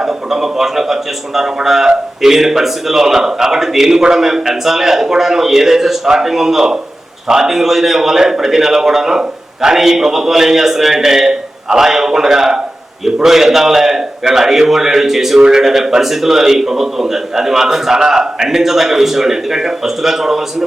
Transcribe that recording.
కుటుంబ పోషణ ఖర్చు చేసుకుంటారో కూడా తెలియని పరిస్థితుల్లో ఉన్నారు. కాబట్టి దీన్ని కూడా మేము పెంచాలి. అది కూడాను ఏదైతే స్టార్టింగ్ ఉందో స్టార్టింగ్ రోజునే ఇవ్వాలి ప్రతి నెల కూడాను. కానీ ఈ ప్రభుత్వాలు ఏం చేస్తున్నాయంటే అలా ఇవ్వకుండా ఎప్పుడో ఇద్దాంలే, వీళ్ళు అడిగేవాళ్ళు లేడు, చేసేవాళ్ళు లేడు అనే పరిస్థితిలో ఈ ప్రభుత్వం ఉంది. అది మాత్రం చాలా ఖండించదగ్గ విషయం అండి. ఎందుకంటే ఫస్ట్గా చూడవలసింది.